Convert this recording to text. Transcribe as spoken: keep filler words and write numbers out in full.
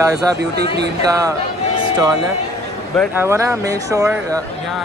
Liza beauty cream का stall है, but I wanna make sure यहाँ।